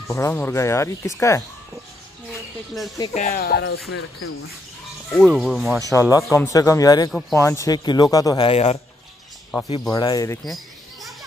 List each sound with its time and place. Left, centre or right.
0.1 s a man's voice: centre
3.2 s speech: left
5.1 s speech: centre
5.8 s a man's voice: centre
7.1 s a man's voice: centre